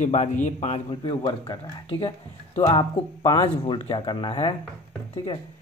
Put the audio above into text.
के बाद ये 5 वोल्ट पे वर्क कर रहा है, ठीक है। तो आपको 5 वोल्ट क्या करना है, ठीक है।